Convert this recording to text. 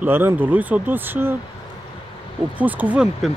La rândul lui s-a dus și a pus cuvânt pentru